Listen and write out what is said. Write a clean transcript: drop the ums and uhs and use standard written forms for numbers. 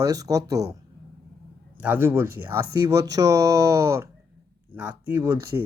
বয়স কত? দাদু বলছে 80 বছর। নাতি বলছে।